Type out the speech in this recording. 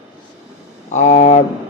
আর।